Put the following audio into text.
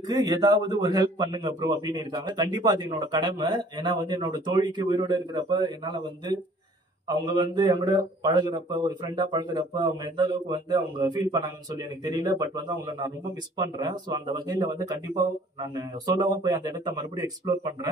ஏதாவது ஒரு ஹெல்ப் பண்ணுங்க ப்ரோ அப்படின்னு இருக்காங்க. கண்டிப்பா அது என்னோட கடமை. ஏன்னா வந்து என்னோட தோழிக்கு உயிரோட இருக்கிறப்ப என்னால வந்து அவங்க வந்து என்னோட பழகுறப்ப, ஒரு ஃப்ரெண்டா பழகுறப்ப அவங்க எந்த அளவுக்கு வந்து அவங்க ஃபீல் பண்ணாங்கன்னு சொல்லி எனக்கு தெரியல. பட் வந்து அவங்கள நான் ரொம்ப மிஸ் பண்றேன். ஸோ அந்த வகையில வந்து கண்டிப்பா நான் சோலோவா போய் அந்த இடத்த மறுபடியும் எக்ஸ்ப்ளோர் பண்றேன்.